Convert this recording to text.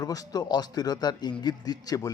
সর্বস্ব অস্থিরতার ইঙ্গিত দিচ্ছে বলে।